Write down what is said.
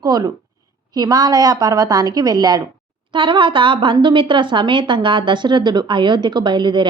హిమాలయ పర్వతానికి వెళ్ళాడు. తర్వాత బంధుమిత్ర సమేతంగా దశరథుడు అయోధ్యకు బయలుదేరాడు.